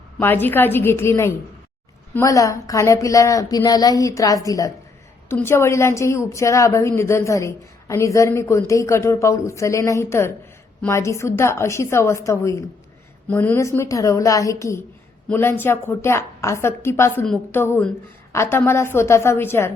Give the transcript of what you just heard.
माझी काळजी घेतली नाही. मला खाण्यापिण्यालाही त्रास दिलात. तुमच्या वडिलांचेही उपचाराअभावी निधन झाले आणि जर मी कोणतेही कठोर पाऊल उचलले नाही तर माझीसुद्धा अशीच अवस्था होईल. म्हणूनच मी ठरवलं आहे की मुलांच्या खोट्या आसक्तीपासून मुक्त होऊन आता मला स्वतःचा विचार.